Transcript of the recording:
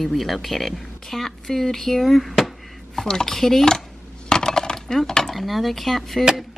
Relocated. Cat food here for Kitty. Oh, another cat food.